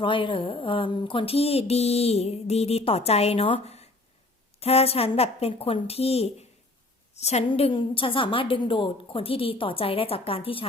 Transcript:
Freude คนที่ดีดีดีต่อใจเนาะ ถ้าฉันแบบเป็นคนที่ ฉันสามารถดึงดูดคนที่ดีต่อใจได้จากการที่ฉั